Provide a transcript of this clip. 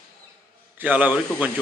చాలా వరకు కొంచెం.